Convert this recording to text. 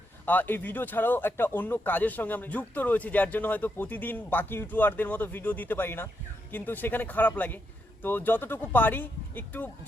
এই ভিডিও ছাড়াও একটা অন্য কাজের সঙ্গে আমরা যুক্ত রয়েছি, যার জন্য হয়তো প্রতিদিন বাকি ইউটিউবারদের মতো ভিডিও দিতে পারি না, কিন্তু সেখানে খারাপ লাগে। তো যতটুকু পারি একটু।